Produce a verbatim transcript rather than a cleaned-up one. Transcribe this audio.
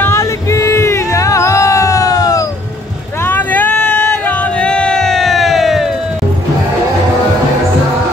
लाल की जय हो। राधे राधे।